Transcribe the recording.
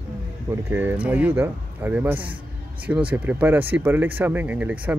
Porque no ayuda. Además, si uno se prepara así para el examen, en el examen